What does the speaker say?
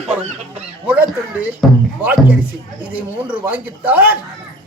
பழம், முழத்துண்டு, வாக்கரிசி இதை மூன்று வாங்கித்தான்.